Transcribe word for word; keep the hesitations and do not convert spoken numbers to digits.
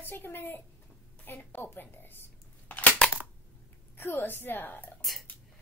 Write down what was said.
Let's take a minute and open this. Cool style.